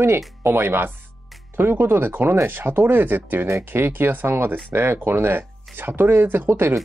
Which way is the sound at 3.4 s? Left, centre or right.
Right.